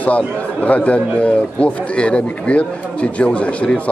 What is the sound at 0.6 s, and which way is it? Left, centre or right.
A man's voice, left.